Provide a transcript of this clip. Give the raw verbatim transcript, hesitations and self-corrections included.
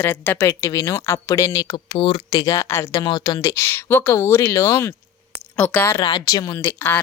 శ్రద్ధ పెట్టి విను, అప్పుడే నీకు పూర్తిగా అర్థమవుతుంది. ఒక ఊరిలో ఒక రాజ్యం ఉంది. ఆ.